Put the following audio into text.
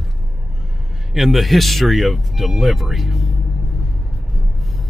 In the history of delivery.